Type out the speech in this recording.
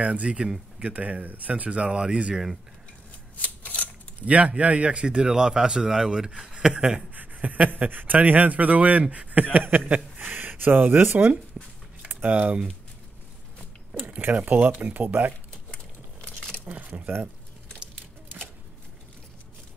Hands, he can get the sensors out a lot easier. And yeah, he actually did it a lot faster than I would. Tiny hands for the win. Exactly. So this one, kind of pull up and pull back like that.